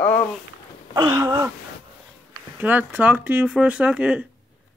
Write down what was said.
Can I talk to you for a second?